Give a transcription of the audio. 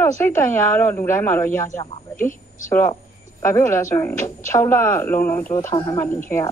စိတ်ဒဏ်ရာကတော့ လူတိုင်းမှာတော့ ရကြမှာပဲလေ။ ဆိုတော့ ဘာဖြစ်လို့လဲဆိုရင် 6 လလုံးလုံး သူတို့ထောင်ထဲမှာ နေခဲ့ရ